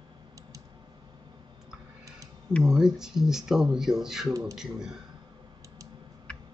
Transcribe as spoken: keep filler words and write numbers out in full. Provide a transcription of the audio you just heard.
Но эти я не стал бы делать широкими.